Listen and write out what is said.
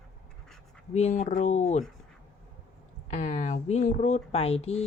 วิ่งรูด วิ่งรูดไปที่